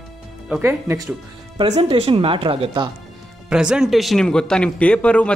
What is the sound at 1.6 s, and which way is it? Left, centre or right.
Speech, right.